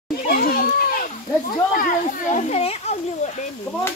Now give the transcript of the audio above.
Let's go, Grayson. Come on.